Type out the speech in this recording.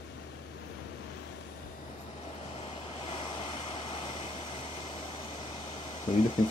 So you're looking